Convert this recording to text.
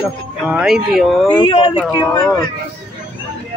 Ay, Dios, por favor.